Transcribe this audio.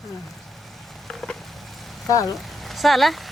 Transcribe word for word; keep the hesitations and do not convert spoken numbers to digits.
చాలు. చాలా.